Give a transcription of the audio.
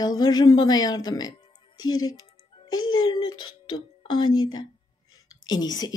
Yalvarırım bana yardım et diyerek ellerini tuttu aniden. En iyisi.